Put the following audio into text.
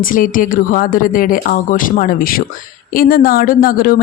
നെഞ്ചിലേറ്റിയ ഗൃഹാതുരതയുടെ ആഘോഷമാണ് വിഷു. ഇന്ന് നാടും നഗരവും.